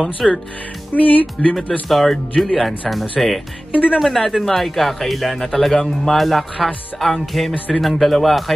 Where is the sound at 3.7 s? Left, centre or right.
Right.